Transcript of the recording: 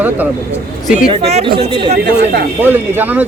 তারা বলছে। সিপি বলেনি, জানানোর।